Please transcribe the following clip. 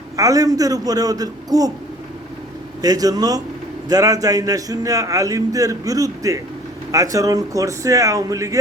আলিমদের উপরে ওদের খুব। এই জন্য যারা যাই না শূন্য আলিমদের বিরুদ্ধে আচরণ করছে আওয়ামী লীগের।